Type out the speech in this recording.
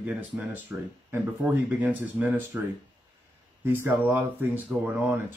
Begin his ministry. And before he begins his ministry, he's got a lot of things going on in